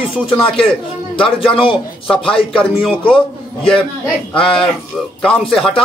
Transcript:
सूचना के दर्जनों सफाई कर्मियों को ये काम से हटा।